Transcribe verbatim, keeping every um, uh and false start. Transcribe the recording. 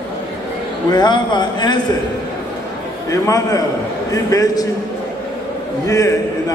We have our Eze Emmanuel Ibechi here in.